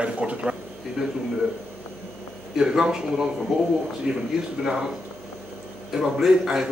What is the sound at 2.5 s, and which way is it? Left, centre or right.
Speech, centre.